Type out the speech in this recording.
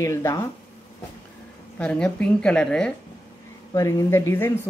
தான் பாருங்கள், pink colour பாருங்க. இந்த டிசைன்.